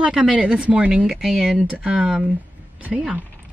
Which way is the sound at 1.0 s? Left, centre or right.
Centre.